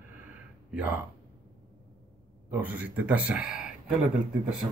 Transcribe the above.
Ja tuossa sitten tässä köllöteltiin tässä.